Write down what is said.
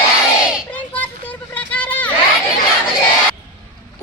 Supreme court తీర్పు ప్రకారం.